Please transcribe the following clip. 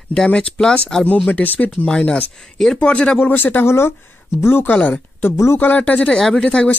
Damage plus আর movement speed minus. এরপর যেটা বলবো সেটা হলো ব্লু কালার। তো ব্লু কালারটা যেটা অ্যাবিলিটি থাকবে।